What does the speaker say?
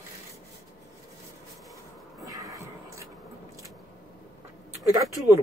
I got two little